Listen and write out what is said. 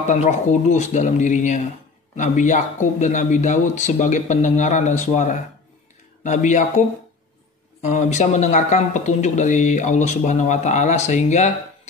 Roh Kudus dalam dirinya. Nabi Yakub dan Nabi Daud sebagai pendengaran dan suara. Nabi Yakub bisa mendengarkan petunjuk dari Allah Subhanahu wa taala sehingga